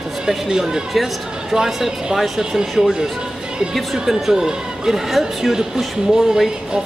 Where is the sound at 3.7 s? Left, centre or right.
Centre.